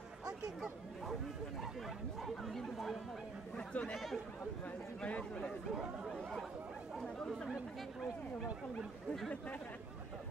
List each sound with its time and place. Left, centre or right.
2.2 s speech: centre
3.5 s speech: left
3.9 s speech: centre
5.0 s speech: left
7.0 s speech: centre